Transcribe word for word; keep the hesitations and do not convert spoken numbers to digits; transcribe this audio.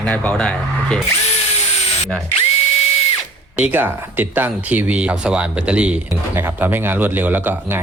ได้เบาได้โอเค ได้ นี่ก็ติดตั้งทีวีกับสว่านแบตเตอรี่นะครับทำให้งานรวดเร็วแล้วก็ง่าย